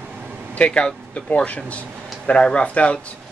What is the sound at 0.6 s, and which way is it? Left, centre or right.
Speech, left.